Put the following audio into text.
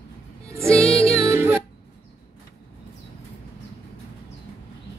Sing your.